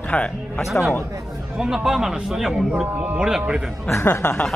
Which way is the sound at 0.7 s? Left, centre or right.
Centre.